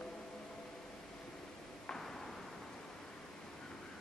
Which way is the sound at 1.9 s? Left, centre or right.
Centre.